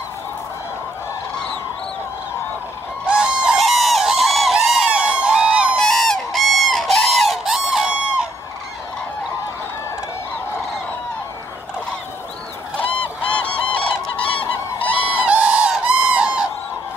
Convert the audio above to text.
(no speech)